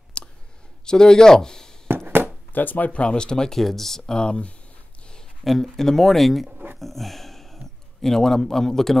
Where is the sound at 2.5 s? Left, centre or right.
Left.